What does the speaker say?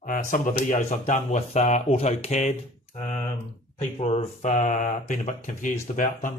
Some of the videos I've done with AutoCAD, people have been a bit confused about them.